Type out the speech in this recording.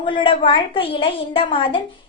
உங்களோட வாழ்க்கையில இந்த மாதம்